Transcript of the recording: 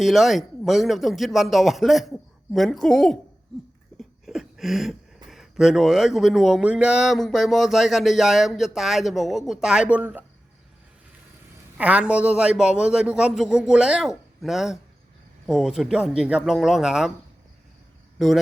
เลยมึงเนี่ยต้องคิดวันต่อวันแล้ว เหมือนกู เพื่อนบอกเอ้ยกูเป็นห่วงมึงนะมึงไปมอเตอร์ไซค์คันใหญ่ๆมึงจะตายจะบอกว่ากูตายบน อานมอเตอร์ไซค์บอกมอเตอร์ไซค์เป็นความสุขของกูแล้วนะ โอ้สุดยอดจริงครับลองหา ดูนะ